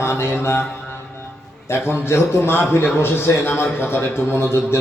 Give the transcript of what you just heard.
মানে না। এখন যেহেতু মাহফিলে বসেছেন, আমার কথাটা একটু মনোযোগ দিয়ে।